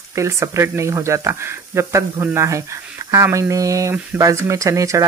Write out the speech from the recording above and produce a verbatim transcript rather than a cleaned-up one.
तेल सेपरेट नहीं हो जाता जब तक भूनना है। हाँ, मैंने बाजू में चने चढ़ा।